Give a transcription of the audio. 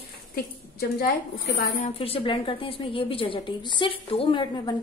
Thick जम जाए, उसके बाद में हम फिर से ब्लेंड करते हैं। इसमें ये भी झंझट है, सिर्फ 2 मिनट में बन।